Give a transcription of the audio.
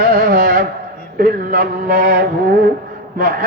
ইল্লাল্লাহু।